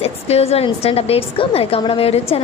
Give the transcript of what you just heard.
Exclusive and instant அப்டேட்ஸ்க்கு மறக்காம நம்ம YouTube channel.